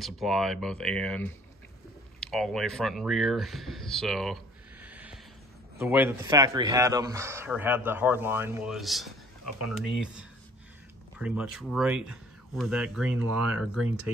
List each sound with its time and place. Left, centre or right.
0.0 s speech: centre
4.8 s a sound: centre
5.8 s speech: centre
11.1 s speech: centre
14.1 s speech: centre